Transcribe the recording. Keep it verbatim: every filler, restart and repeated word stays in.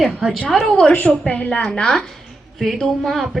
હજારો વર્ષો પહેલાના વેદોમાં આપણે.